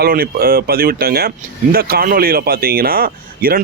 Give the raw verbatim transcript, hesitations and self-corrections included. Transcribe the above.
காணொலி பதிவிட்டாங்க. இந்த காணொலியில் பார்த்தீங்கன்னா இரண்டு.